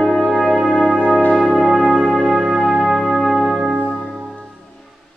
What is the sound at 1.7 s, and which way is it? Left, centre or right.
Music, centre.